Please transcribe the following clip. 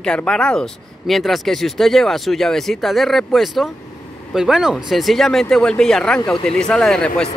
Quedar varados. Mientras que si usted lleva su llavecita de repuesto, pues bueno, sencillamente vuelve y arranca, utiliza la de repuesto.